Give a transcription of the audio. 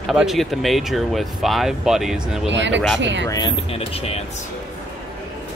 How about you get the major with 5 buddies, and then we'll land the Rapid Grand and a chance.